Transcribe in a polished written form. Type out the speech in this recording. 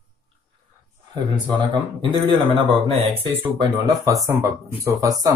Hi friends, வணக்கம். இந்த video நம்ம என்ன பார்க்கணும்னா எக்ஸசைஸ் 2.1ல ஃபர்ஸ்ட் சம் பார்க்கணும். So first sum.